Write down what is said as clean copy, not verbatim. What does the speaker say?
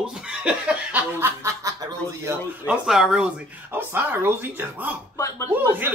Rosie. Rosie, yeah. I'm sorry, Rosie. I'm sorry, Rosie. You just wow. But